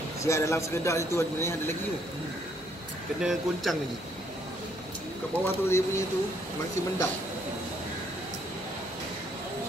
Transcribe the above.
Siap dalam sekedak itu sebenarnya ada lagi tu. Kena goncang lagi. Kat bawah tu dia punya tu masih mendap.